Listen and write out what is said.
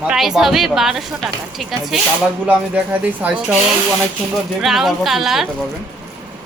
Price হবে 1200 টাকা, ঠিক আছে। কালারগুলো আমি দেখাই দিই, সাইজটাও অনেক সুন্দর, যে কোনো Brown colour। করতে পারবেন।